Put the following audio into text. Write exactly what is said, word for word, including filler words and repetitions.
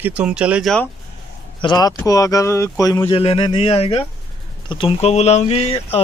कि तुम चले जाओ, रात को अगर कोई मुझे लेने नहीं आएगा तो तुमको बुलाऊंगी।